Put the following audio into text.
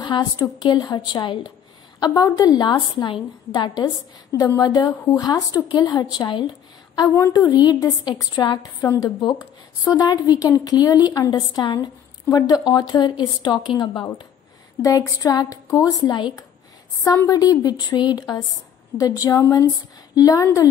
Has to kill her child. About the last line, that is, the mother who has to kill her child, I want to read this extract from the book so that we can clearly understand what the author is talking about. The extract goes like, somebody betrayed us. The Germans learned the